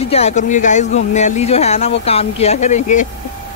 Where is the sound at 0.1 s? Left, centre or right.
Left.